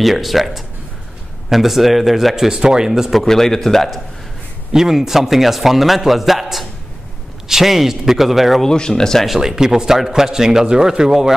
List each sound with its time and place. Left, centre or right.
0.0 s a man's voice: centre
3.2 s a man's voice: centre
4.7 s a man's voice: centre
8.6 s a man's voice: centre
9.2 s a man's voice: centre